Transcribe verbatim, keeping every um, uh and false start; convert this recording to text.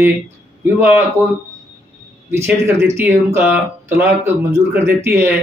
विवाह को विच्छेद कर देती है, उनका तलाक मंजूर कर देती है।